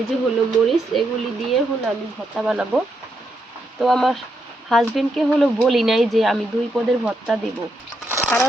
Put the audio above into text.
যে হলো মরিচ, এগুলি দিয়ে হলো আমি ভর্তা বানাবো। তো আমার হাজবেন্ডকে হলো বলি নাই যে আমি দুই পদের ভর্তা দিব, কারণ।